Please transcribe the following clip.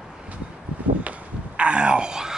Ow.